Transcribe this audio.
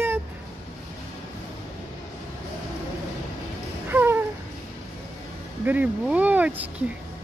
Грибочки.